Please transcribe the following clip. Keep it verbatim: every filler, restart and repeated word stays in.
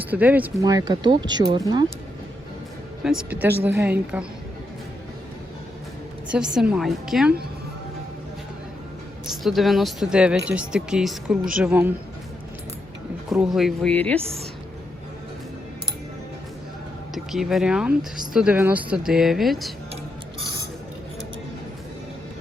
дев'ять майка топ чорна. В принципі, теж легенька. Це все майки. сто дев'яносто дев'ять ось такий з кружевом, круглий виріз. Такий варіант. сто дев'яносто дев'ять.